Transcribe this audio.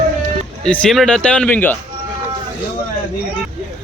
ఇది same rate Taiwan pink.